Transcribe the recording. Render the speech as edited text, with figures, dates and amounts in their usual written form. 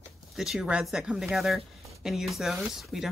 The two reds that come together and use those. We